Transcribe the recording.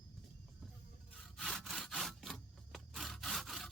(no speech)